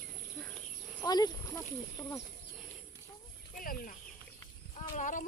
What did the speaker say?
অনেক। পেলাম না। আমরা আরো।